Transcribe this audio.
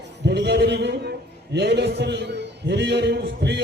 ದುಡಿದವರಿಗೂ, ಯೌವನಸ್ಥರು, ಹಿರಿಯರು, ಸ್ತ್ರೀ.